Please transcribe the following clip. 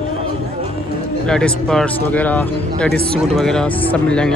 Ladies purse वगैरह, ladies suit वगैरह सब मिल जाएंगे।